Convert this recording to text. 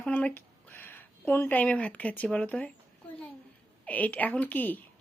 এখন আমরা কোন টাইমে ভাত খাচ্ছি বলো তো? এখন কি?